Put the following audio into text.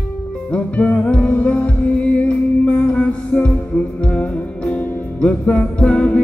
Hamparan langit maha sempurna, betapa.